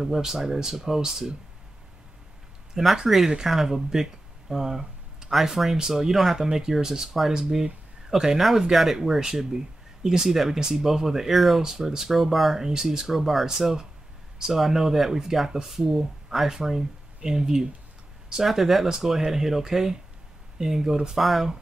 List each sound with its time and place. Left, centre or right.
0.0 s speech: centre
2.7 s speech: centre
8.4 s speech: centre
8.9 s speech: centre